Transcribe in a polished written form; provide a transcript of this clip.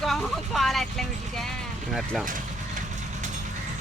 పాలు అట్లా వీటికే. అట్లా.